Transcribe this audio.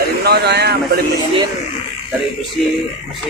Dari nol saya beli mesin dari besi.